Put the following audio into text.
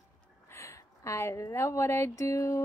I love what I do.